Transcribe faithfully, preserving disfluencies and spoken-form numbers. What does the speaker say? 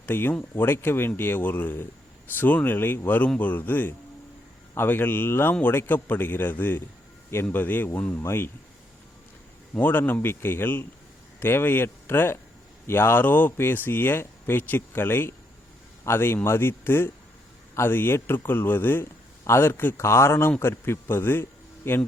த்தையும் உடைக்க வேண்டிய ஒரு சூழ்நிலை வரும்பொழுது அவைகளெல்லாம் உடைக்கப்படுகிறது என்பதே உண்மை. மூட நம்பிக்கைகள், தேவையற்ற யாரோ பேசிய பேச்சுக்களை அதை மதித்து அதை ஏற்றுக்கொள்வது, அதற்கு காரணம் கற்பிப்பது.